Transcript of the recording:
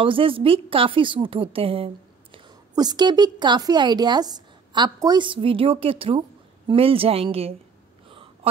Blouses भी काफ़ी suit होते हैं। उसके भी काफ़ी आइडियाज़ आपको इस वीडियो के थ्रू मिल जाएंगे।